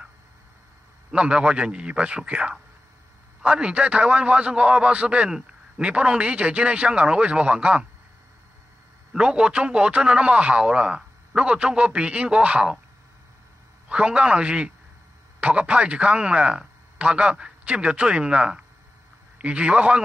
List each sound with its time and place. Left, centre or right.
1.1 s a man's voice: centre
9.1 s a man's voice: centre
13.8 s a man's voice: centre